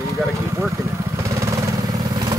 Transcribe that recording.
You got to keep working it.